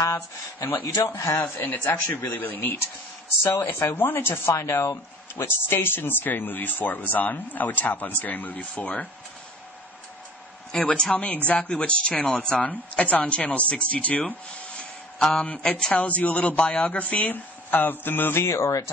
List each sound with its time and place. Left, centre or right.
0.0 s speech: left
0.7 s speech: left
1.0 s a man's voice: left
1.4 s speech: left
3.5 s speech: left
3.9 s speech: left
10.7 s speech: centre
14.8 s a sound: centre
15.4 s speech: left